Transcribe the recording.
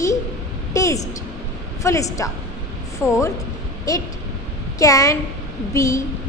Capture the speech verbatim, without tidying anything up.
Teased. Full stop. Fourth, it can be.